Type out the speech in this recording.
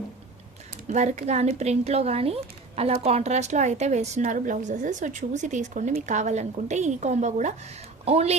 Work కానీ ప్రింట్లో కానీ అలా కాంట్రాస్ట్లో అయితే వేస్తున్నారు బ్లౌజెస్. సో చూసి తీసుకోండి మీకు కావాలనుకుంటే. ఈ కాంబో కూడా ఓన్లీ.